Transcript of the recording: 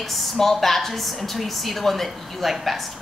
Small batches until you see the one that you like best.